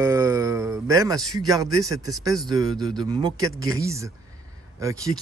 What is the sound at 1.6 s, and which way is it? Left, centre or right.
Speech, centre.